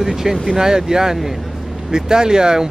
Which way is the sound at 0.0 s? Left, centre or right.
Centre.